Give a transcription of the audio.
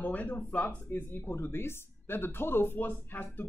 Momentum flux is equal to this, then the total force has to